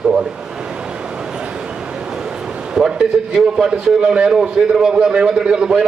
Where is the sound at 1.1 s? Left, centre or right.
Centre.